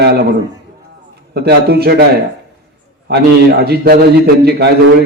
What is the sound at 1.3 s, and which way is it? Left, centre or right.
Speech, right.